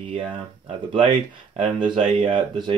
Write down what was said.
the blade, and there's a